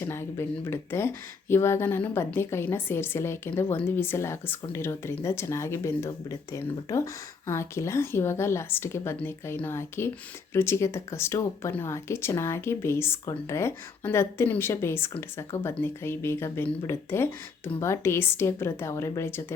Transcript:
ಚೆನ್ನಾಗಿ ಬೆಂದ್ಬಿಡುತ್ತೆ. ಇವಾಗ ನಾನು ಬದನೆಕಾಯಿನ ಸೇರಿಸಿಲ್ಲ, ಏಕೆಂದರೆ ಒಂದು ವಿಸಲ್ ಹಾಕಿಸ್ಕೊಂಡಿರೋದ್ರಿಂದ ಚೆನ್ನಾಗಿ ಬೆಂದೋಗ್ಬಿಡುತ್ತೆ ಅಂದ್ಬಿಟ್ಟು ಹಾಕಿಲ್ಲ. ಇವಾಗ ಲಾಸ್ಟಿಗೆ ಬದನೆಕಾಯಿನೂ ಹಾಕಿ ರುಚಿಗೆ ತಕ್ಕಷ್ಟು ಉಪ್ಪನ್ನು ಹಾಕಿ ಚೆನ್ನಾಗಿ ಬೇಯಿಸ್ಕೊಂಡ್ರೆ, ಒಂದು 10 ನಿಮಿಷ ಬೇಯಿಸ್ಕೊಂಡ್ರೆ ಸಾಕು, ಬದನೆಕಾಯಿ ಬೇಗ ಬೆಂದ್ಬಿಡುತ್ತೆ. ತುಂಬ ಟೇಸ್ಟಿಯಾಗಿ ಬರುತ್ತೆ ಅವರೆಬೇಳೆ ಜೊತೆ.